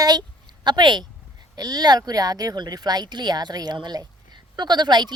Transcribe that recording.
Hi. അപ്പോഴേ എല്ലാവർക്കും ഒരു ആഗ്രഹമുണ്ട് ഒരു ഫ്ലൈറ്റിൽ യാത്ര ചെയ്യണമെന്നല്ലേ. നമുക്കൊന്ന് ഫ്ലൈറ്റിൽ.